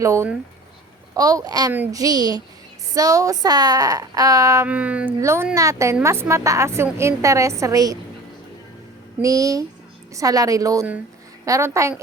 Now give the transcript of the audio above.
Loan. OMG. So, sa loan natin, mas mataas yung interest rate ni salary loan. Meron tayong